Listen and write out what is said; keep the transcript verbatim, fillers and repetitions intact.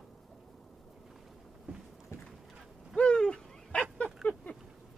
Woo!